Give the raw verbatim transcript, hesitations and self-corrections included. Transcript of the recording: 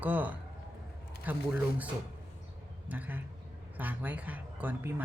ก็ ทำบุญลงศพ นะคะ ฝากไว้ค่ะ ก่อนปีใหม่